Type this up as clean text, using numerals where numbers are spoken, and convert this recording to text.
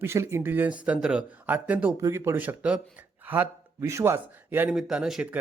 Artificial intelligence तंत्र अत्यंत उपयोगी पडू शकतं, हा विश्वास या निमित्तानं शेतकऱ्यांना.